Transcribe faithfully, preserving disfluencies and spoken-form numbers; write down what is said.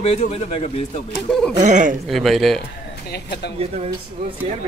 भेजो भेजो, मैं कहा भेजता हूँ भेजो। ए भाई रे। ये तो वो शेयर।